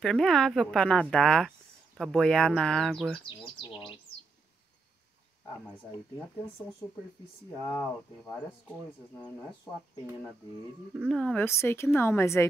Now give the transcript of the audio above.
Permeável pra nadar, pra boiar na água. Outro órgão. Ah, mas aí tem a tensão superficial, tem várias coisas, né? Não é só a pena dele. Não, eu sei que não, mas aí